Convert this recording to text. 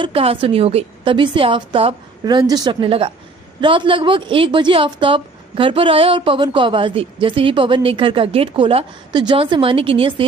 कहासुनी हो गई। तभी से आफताब रंजिश रखने लगा। रात लगभग 1 बजे आफताब घर पर आया और पवन को आवाज दी। जैसे ही पवन ने घर का गेट खोला तो जान से मारने की नीयत से।